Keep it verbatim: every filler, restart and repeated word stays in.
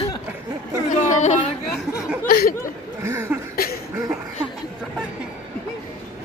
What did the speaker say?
Through the harmonica.